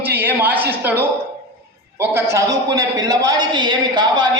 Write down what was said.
ఏం ఆశిస్తాడు, ఒక చదువుకునే పిల్లవాడికి ఏమి కావాలి?